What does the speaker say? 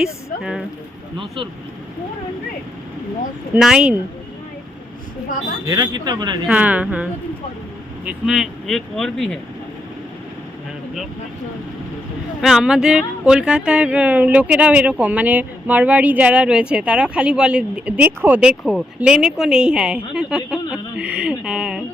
হ্যাঁ। 900 रुपये। 9। घेरा कितना बड़ा है देखो। হ্যাঁ। इसमें एक और भी है ब्लॉक में। আমাদের কলকাতার লোকেরাও এরকম, মানে মারওয়াড়ি যারা রয়েছে তারাও খালি বলে দেখো দেখো, লেনে কো নেই হ্যাঁ। हाँ, तो देखो ना आराम से, इसमें। হ্যাঁ।